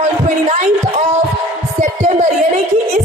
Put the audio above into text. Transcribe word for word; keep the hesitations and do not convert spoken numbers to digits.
On twenty-ninth of September, यानी कि इस।